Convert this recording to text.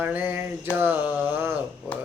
જપ.